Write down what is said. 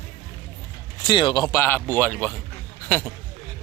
ที่ของปลาบัวอยู่บ่